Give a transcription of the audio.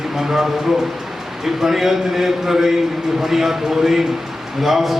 மன்றாடுகிறோம். இப்பணியத்தில் இருக்கிறவரையும் இங்கு பணியாற்றுவோரையும்.